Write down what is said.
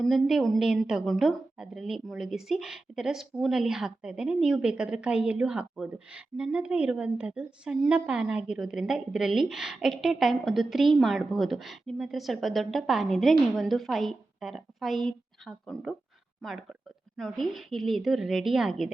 ಒಂದೊಂದೇ ಉಂಡೆಯನ್ನು ತಗೊಂಡು ಅದರಲ್ಲಿ ಮುಳುಗಿಸಿ ಈ ಥರ ಸ್ಪೂನಲ್ಲಿ ಹಾಕ್ತಾಯಿದ್ದೇನೆ. ನೀವು ಬೇಕಾದರೆ ಕೈಯಲ್ಲೂ ಹಾಕ್ಬೋದು. ನನ್ನ ಹತ್ರ ಇರುವಂಥದ್ದು ಸಣ್ಣ ಪ್ಯಾನ್ ಆಗಿರೋದ್ರಿಂದ ಇದರಲ್ಲಿ at A time ಒಂದು 3 ಮಾಡಬಹುದು. ನಿಮ್ಮ ಹತ್ರ ಸ್ವಲ್ಪ ದೊಡ್ಡ ಪ್ಯಾನ್ ಇದ್ದರೆ ನೀವೊಂದು 5 ಥರ 5 ಹಾಕ್ಕೊಂಡು ಮಾಡ್ಕೊಳ್ಬೋದು. ನೋಡಿ, ಇಲ್ಲಿ ಇದು ರೆಡಿ ಆಗಿದೆ.